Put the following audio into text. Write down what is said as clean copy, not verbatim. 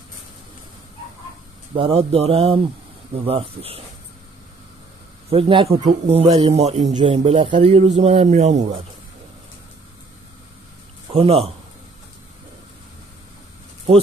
برات دارم به وقتش. فکر نکن تو اونوری ما اینجاییم، بالاخره یه روز منم میام اونور. کنا.